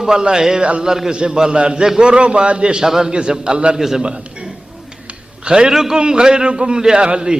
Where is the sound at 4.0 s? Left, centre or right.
Right.